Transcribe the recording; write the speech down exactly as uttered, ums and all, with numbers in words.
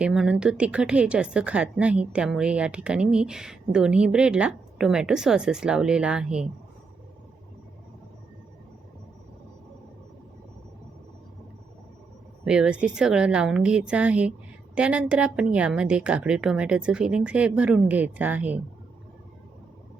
म्हणून तो तिखट हे जास्त खात नाही, त्यामुळे या ठिकाणी मी दोन्ही ब्रेडला टोमॅटो सॉसच लावलेला आहे. व्यवस्थित सगळं लावून घ्यायचं आहे. त्यानंतर आपण यामध्ये काकडी टोमॅटोचं फिलिंग्स हे भरून घ्यायचं आहे.